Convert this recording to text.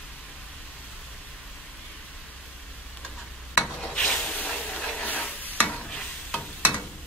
(no speech)